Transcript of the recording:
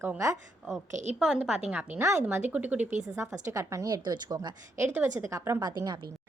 Okay, இப்போ வந்து பார்த்திங்க அப்படின்னா இது மாதிரி குட்டி குட்டி பீசஸாக ஃபஸ்ட்டு கட் பண்ணி எடுத்து வச்சுக்கோங்க. எடுத்து வச்சதுக்கப்புறம் பார்த்திங்க அப்படின்னா.